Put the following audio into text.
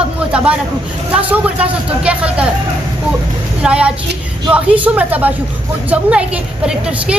موږ تباه نه کړو. تاسو وګورئ، تاسو ترکیه خلک رایاد شي نو هغوی څومره تباه شو، خو زموږ کې په ریکټر سکیل.